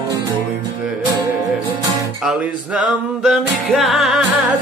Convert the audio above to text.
Volim te, ali znam da nikad.